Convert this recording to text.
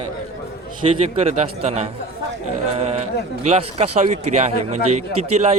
हे जे करत असताना ग्लास कसा विक्री आहे, म्हणजे कितीला?